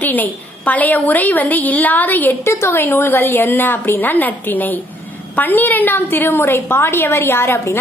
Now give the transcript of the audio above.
நற்றிணை. பழைய உரை வந்து இல்லாத 8 தொகை நூல்கள் என்ன அப்படின்னா நற்றிணை. 12ஆம் திருமுறை பாடியவர் யார் அப்படின்னா